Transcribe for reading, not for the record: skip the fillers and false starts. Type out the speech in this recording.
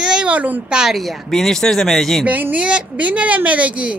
Y voluntaria. Viniste desde Medellín. Vine de Medellín.